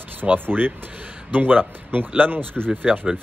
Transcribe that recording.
Qui sont affolés. Donc voilà, donc l'annonce que je vais faire, je vais le